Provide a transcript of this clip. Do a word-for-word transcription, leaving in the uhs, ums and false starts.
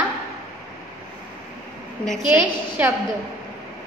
के शब्द।